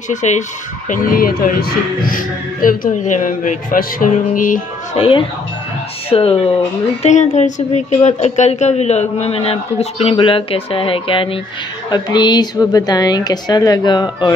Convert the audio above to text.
Exercise कर ली है थोड़ी सी, तो अब थोड़ी देर में ब्रेकफास्ट करूँगी, सही है। सो मिलते हैं थोड़ी सी ब्रेक के बाद। और कल का व्लॉग में मैंने आपको कुछ भी नहीं बोला कैसा है क्या नहीं, और प्लीज़ वो बताएं कैसा लगा। और।